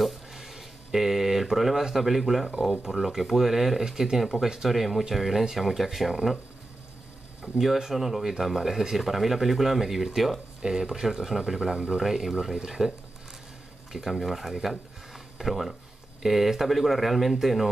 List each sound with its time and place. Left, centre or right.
0.3 s a sound: centre
2.0 s speech: centre
7.5 s speech: centre
11.7 s speech: centre
12.0 s speech: centre
13.9 s speech: centre